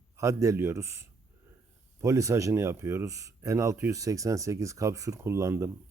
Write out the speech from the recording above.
Addeliyoruz. Polisajını yapıyoruz. N688 kapsül kullandım.